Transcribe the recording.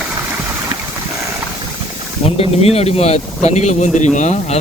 ஒன்று ரெண்டு மீன் அப்படி தண்ணிக்குள்ளே போகும் தெரியுமா?